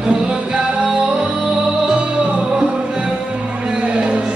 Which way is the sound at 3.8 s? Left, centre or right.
Right.